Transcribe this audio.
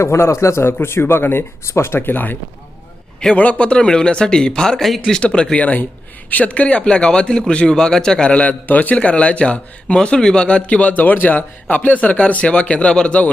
होणार असल्याचं कृषी विभागाने स्पष्ट केलं आहे. हे ओळखपत्र मिळवण्यासाठी फार काही क्लिष्ट प्रक्रिया नाही. शेतकरी आपल्या गावातील कृषी विभागाच्या कार्यालयात, तहसील कार्यालयाच्या महसूल विभागात किंवा जवळच्या आपले सरकार सेवा केंद्रावर जाऊन.